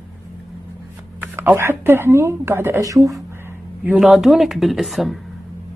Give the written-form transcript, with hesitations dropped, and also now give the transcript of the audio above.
أو حتى هني قاعدة أشوف ينادونك بالاسم.